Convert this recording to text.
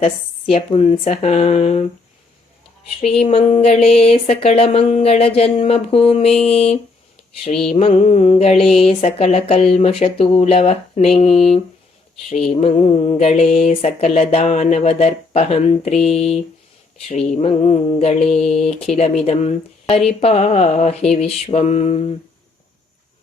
ತಸ್ಯ ಪುಂಸಃ. ಶ್ರೀಮಂಗಳೇ ಸಕಲಮಂಗಳಜನ್ಮಭೂಮೇ, ಶ್ರೀಮಂಗಳೇ ಸಕಲಕಲ್ಮಷತೂಲವಹ್ನೇ, ಶ್ರೀಮಂಗಳೇ ಸಕಲದಾನವದರ್ಪಹಂತ್ರಿ, ಶ್ರೀಮಂಗಳೇಖಿಲಮಿದಂ ಪರಿಪಾಹಿ ವಿಶ್ವಂ.